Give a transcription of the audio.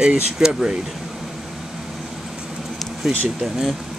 A Scrub Raid. Appreciate that, man.